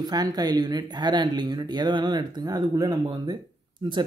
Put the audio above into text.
Fan coil unit, air handling unit எதை வேணாலும் எடுத்துங்க, அதுக்குள்ளே நம்ம வந்து இன்சர்ட்.